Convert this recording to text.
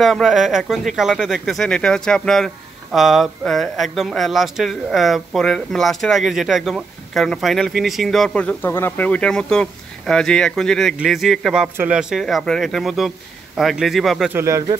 আমরা এখন যে কালারটা দেখতেছেন এটা হচ্ছে আপনার একদম লাস্টের পরের লাস্টের আগের যেটা একদম, কারণ ফাইনাল ফিনিশিং দেওয়ার পর তখন আপনার ওইটার মতো যে এখন যেটা গ্লেজি একটা ভাব চলে আসে, আপনার এটার মতো গ্লেজি ভাবটা চলে আসবে।